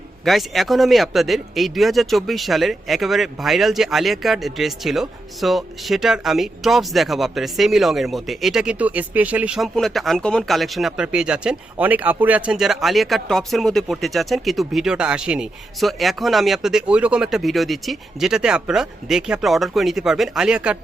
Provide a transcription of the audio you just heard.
Guys, এখন আমি আপনাদের এই 2024 সালের একেবারে ভাইরাল যে আলিয়া কাট ড্রেস ছিল, সো সেটার আমি টপস দেখাবো আপনাদের সেমি লং এর মধ্যে। এটা কিন্তু স্পেশালি সম্পূর্ণ একটা আনকমন কালেকশন আপনারা পেয়ে যাচ্ছেন। অনেক আপুরে আছেন যারা আলিয়া কাট টপসের মধ্যে পড়তে চাচ্ছেন, কিন্তু ভিডিওটা আসেনি। সো এখন আমি আপনাদের ওই রকম একটা ভিডিও দিচ্ছি, যেটাতে আপনারা দেখে আপনারা অর্ডার করে নিতে পারবেন আলিয়া কাট।